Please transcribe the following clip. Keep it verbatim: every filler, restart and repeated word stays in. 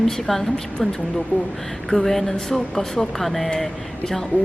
시간 삼십 분 정도고 그 외에는 수업과 수업 간에 이제 한